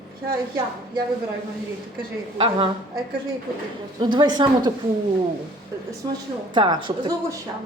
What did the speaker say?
Я вибираю маргариту, кажи, яку. Ага. А кажи, яку ти хочеш. Ну, давай саму таку. Смачну. З Та, щоб так. овощами.